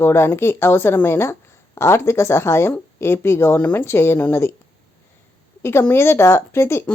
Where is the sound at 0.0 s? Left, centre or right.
Left.